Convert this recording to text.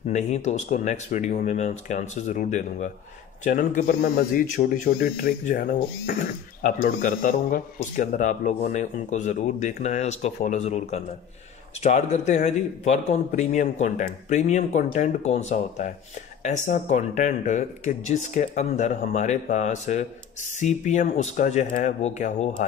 नहीं तो उसको नेक्स्ट वीडियो में मैं उसके आंसर ज़रूर दे दूंगा। चैनल के ऊपर मैं मज़ीद छोटी छोटी ट्रिक जो है ना वो अपलोड करता रहूँगा, उसके अंदर आप लोगों ने उनको ज़रूर देखना है, उसको फॉलो ज़रूर करना है। स्टार्ट करते हैं जी, work on premium content. Premium content कौन सा होता है? ऐसा कंटेंट कि जिसके अंदर हमारे पास CPM उसका जो है वो क्या हो, हाई।